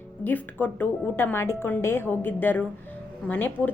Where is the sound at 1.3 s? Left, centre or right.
Left.